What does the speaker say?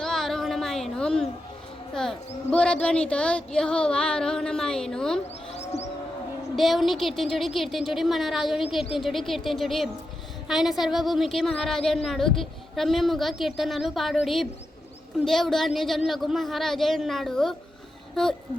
ఆరోహణమాయెను. బూరధ్వనితో యెహోవా ఆరోహణమాయెను. దేవుని కీర్తించుడి, కీర్తించుడి, మన రాజుని కీర్తించుడి, కీర్తించుడి. ఆయన సర్వభూమికి మహారాజు ఉన్నాడు. రమ్యముగా కీర్తనలు పాడుడి. దేవుడు అన్యజనులకు మహారాజై ఉన్నాడు.